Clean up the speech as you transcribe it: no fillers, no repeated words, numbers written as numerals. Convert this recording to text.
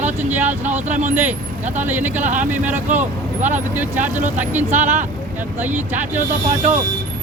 ఆలోచన చేయాల్సిన అవసరం ఉంది. గతంలో ఎన్నికల హామీ మేరకు ఇవాళ విద్యుత్ ఛార్జీలు తగ్గించాలా? ఈ ఛార్జీలతో పాటు.